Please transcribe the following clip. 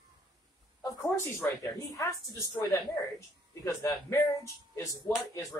Of course he's right there. He has to destroy that marriage because that marriage is what is